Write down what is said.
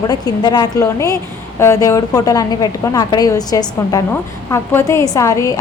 కూడా కింద ర్యాక్లోనే దేవుడి ఫోటోలు అన్నీ పెట్టుకొని అక్కడే యూజ్ చేసుకుంటాను. కాకపోతే ఈసారి.